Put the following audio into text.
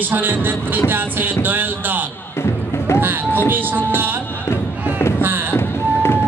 নেতৃত্বে আছে দোয়েল দল। হ্যাঁ, খুবই সুন্দর। হ্যাঁ।